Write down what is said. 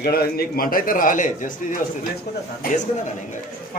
ఇక్కడ నీకు మంట అయితే రాలే, జస్ట్ ఇది వస్తుంది. వేసుకున్నాను ఇంకా.